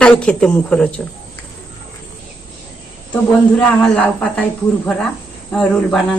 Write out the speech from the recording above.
তাই খেতে মুখরোচক। তো বন্ধুরা, আমার লাউ পাতায় পুর ভরা রোল বানানো।